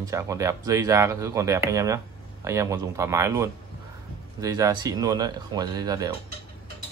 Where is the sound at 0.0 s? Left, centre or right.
Centre.